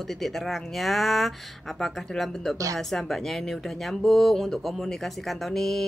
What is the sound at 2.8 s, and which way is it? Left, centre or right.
Speech, centre.